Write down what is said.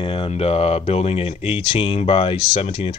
And building an 18 by 17 and